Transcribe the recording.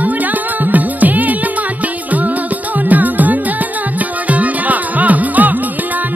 પૂરા, જેલમાંથી ભક્તોના બંધન છોડાવ્યા.